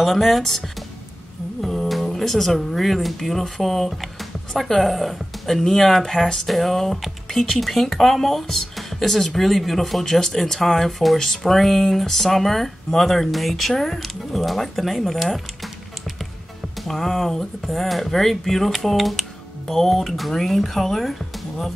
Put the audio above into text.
Elements. Ooh, this is a really beautiful, it's like a neon pastel, peachy pink almost. This is really beautiful, just in time for spring, summer. Mother Nature. Ooh, I like the name of that. Wow, look at that. Very beautiful, bold green color. Love.